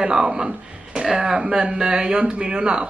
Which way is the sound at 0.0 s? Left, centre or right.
Centre.